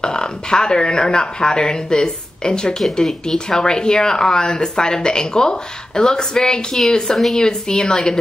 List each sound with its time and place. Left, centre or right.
0.0 s speech: left
3.0 s speech: centre